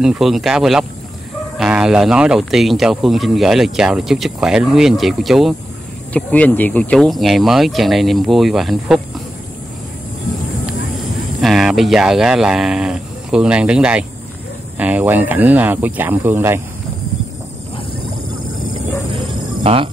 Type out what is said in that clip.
Phương Cá Vlog. Lời nói đầu tiên cho Phương xin gửi lời chào và chúc sức khỏe đến quý anh chị cô chú. Chúc quý anh chị cô chú ngày mới tràn đầy niềm vui và hạnh phúc. Bây giờ là Phương đang đứng đây, quang cảnh của trạm Phương đây. Đó.